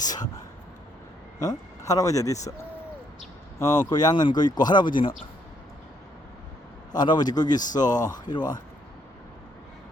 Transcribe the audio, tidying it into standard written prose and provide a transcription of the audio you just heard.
있어? 어? 할아버지 어디 있어? 그 양은 그 있고 할아버지는? 할아버지 거기 있어. 이리 와.